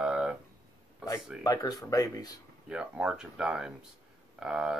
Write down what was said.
Let's see. Bikers for Babies. Yeah, March of Dimes.